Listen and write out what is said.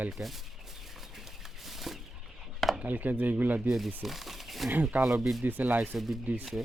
কালকে যেগুলা দিয়ে দিছে, কালো বিট দিছে, লাইসো বিট দিছে।